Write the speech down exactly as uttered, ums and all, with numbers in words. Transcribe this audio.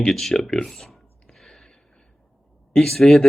Geçiş yapıyoruz. X ve Y.